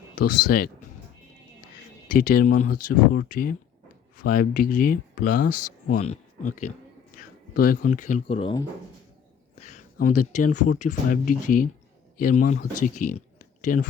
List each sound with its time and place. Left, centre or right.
0.3 s speech: left
2.0 s speech: left